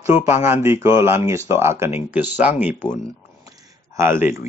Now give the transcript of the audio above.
Pangandika lan ngestokaken ing gesangipun. Haleluya.